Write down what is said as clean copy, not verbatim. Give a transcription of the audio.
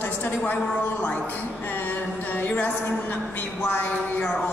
I study why we're all alike, and you're asking me why we are all.